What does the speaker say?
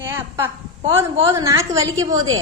அப்பா போதும் போதும், நாக்கு வலிக்க போகுது.